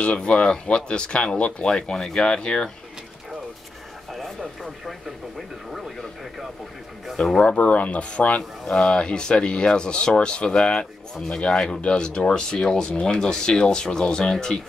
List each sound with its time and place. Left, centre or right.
0.0 s speech: left
4.1 s speech: centre
7.4 s speech: left; by 14.6 s centre